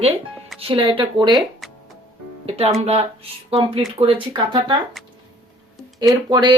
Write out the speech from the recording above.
সেলাইটা করে এটা আমরা কমপ্লিট করেছি কাঁথাটা। এরপরে।